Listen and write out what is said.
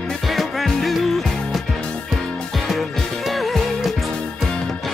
Me feel brand new. Feelings.